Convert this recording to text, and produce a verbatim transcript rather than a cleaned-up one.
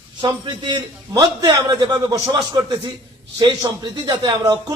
সম্প্রীতির মধ্যে আমরা যেভাবে বসবাস করতেছি, সেই সম্প্রীতি যাতে আমরা অক্ষুণ্ণ।